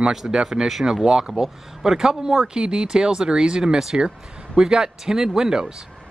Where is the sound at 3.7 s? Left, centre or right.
Centre.